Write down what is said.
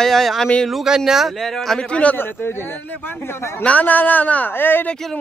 আমি লুকাই না, আমি 3000। না না না না, এইটা কিরকম?